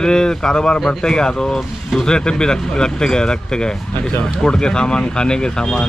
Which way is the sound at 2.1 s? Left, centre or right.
Left.